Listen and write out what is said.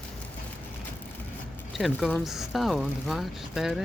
Cienko wam zostało. 2, 4.